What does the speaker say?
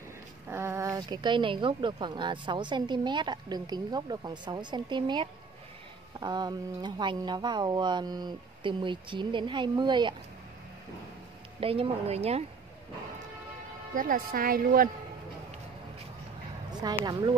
Cái cây này gốc được khoảng 6 cm ạ, đường kính gốc được khoảng 6 cm. Hoành nó vào từ 19 đến 20 ạ. Đây nhá mọi người nhá. Rất là sai luôn. Sai lắm luôn.